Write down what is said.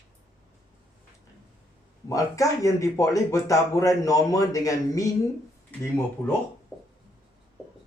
Markah yang diperoleh bertaburan normal dengan min 50.